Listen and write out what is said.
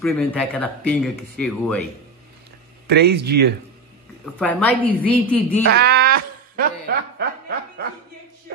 Experimentar aquela pinga que chegou aí. 3 dias. Faz mais de 20 dias. Ah! É.